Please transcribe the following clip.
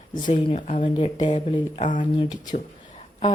സൈനു അവന്റെ ടേബിളിൽ ആഞ്ഞടിച്ചു.